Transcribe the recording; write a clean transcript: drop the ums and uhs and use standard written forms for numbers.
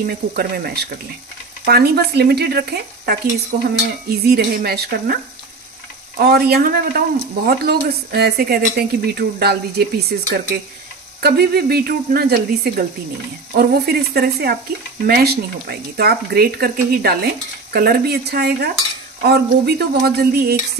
में कुकर में मैश कर लें। पानी बस लिमिटेड रखें ताकि इसको हमें इजी रहे मैश करना। और यहाँ मैं बताऊं, बहुत लोग ऐसे कह देते हैं कि बीटरूट डाल दीजिए पीसेस करके। कभी भी बीटरूट ना जल्दी से गलती नहीं है और वो फिर इस तरह से आपकी मैश नहीं हो पाएगी। तो आप ग्रेट करके ही डालें, कलर भी अच्छा आएगा। और गोभी तो बहुत जल्दी एक